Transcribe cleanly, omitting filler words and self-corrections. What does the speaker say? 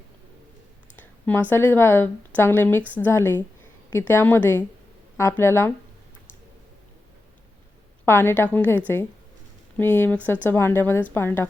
मसाले चांगले मिक्स झाले की त्यामध्ये आपल्याला पाणी टाकून घ्यायचे. मी हे मिक्सरचं भांड्यामध्येच पाणी टाकते.